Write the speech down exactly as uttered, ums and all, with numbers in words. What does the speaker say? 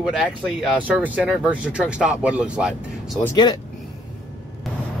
What actually uh, service center versus a truck stop, what it looks like. So let's get it.